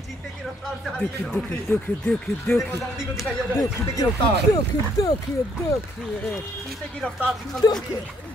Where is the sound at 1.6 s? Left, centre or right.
Left.